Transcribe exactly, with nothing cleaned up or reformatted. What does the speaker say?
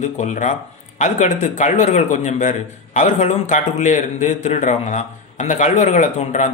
கொல்றான். அதுக்கடுத்து கள்வர்கள் கொஞ்சம் பேர், அவர்களும் காட்டுக்குள்ளே இருந்து திருடுறவங்க தான். அந்த கள்வர்களை தூண்டுறான்.